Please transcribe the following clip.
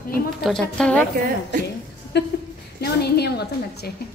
Tôi chặt thơ. Nếu anh em có tôi là chị.